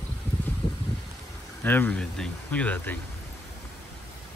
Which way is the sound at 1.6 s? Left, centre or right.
Centre.